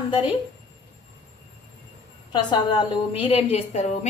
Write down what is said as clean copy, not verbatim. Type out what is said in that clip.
అందరి ప్రసాదాలు మీరేం చేస్తారు?